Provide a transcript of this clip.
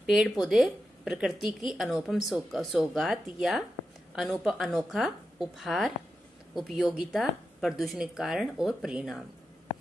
पेड़ पौधे प्रकृति की अनुपम सौगात या अनोखा उपहार, उपयोगिता, प्रदूषण के कारण और परिणाम।